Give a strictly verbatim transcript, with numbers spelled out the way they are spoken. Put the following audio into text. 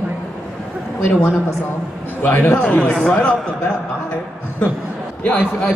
Way to one up us all. Well, I know. No, like right off the bat, bye. Yeah, I, I.